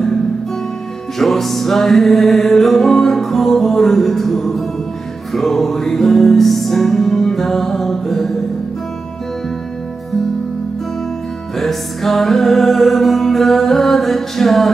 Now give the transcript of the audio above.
Jos la ele ori coborâtul, florile sunt albe. Pe scară mândră de ceară.